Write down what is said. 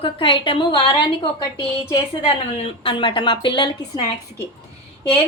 ఒక్కొక్క ఐటము వారానికి ఒకటి చేసేదాన్ని అనమాట మా పిల్లలకి స్నాక్స్కి. ఏ.